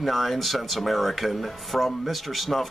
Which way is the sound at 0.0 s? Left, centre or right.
Centre.